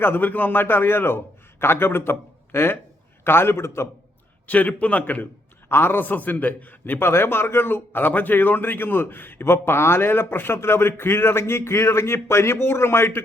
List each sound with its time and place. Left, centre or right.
0.0 s a man's voice: left
4.4 s a man's voice: left
5.6 s a man's voice: left